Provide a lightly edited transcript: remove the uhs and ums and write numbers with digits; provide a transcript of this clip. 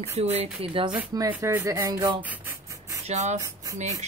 To it, it doesn't matter the angle, just make